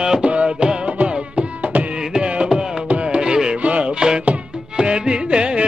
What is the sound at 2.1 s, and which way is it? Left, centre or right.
Carnatic music, right.